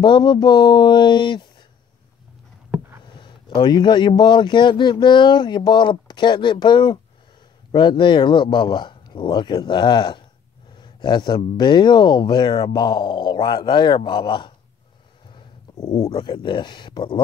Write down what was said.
Bubba boys. Oh, you got your ball of catnip now? Your ball of catnip poo? Right there. Look, Bubba. Look at that. That's a big old Veraball right there, Bubba. Ooh, look at this. But look.